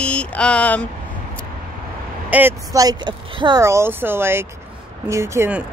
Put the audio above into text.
It's like a pearl, so like you can